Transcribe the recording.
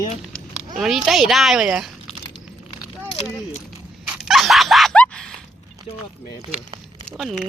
มันนี่ใจได้เลยอะ จอดแม่เถอะ มัน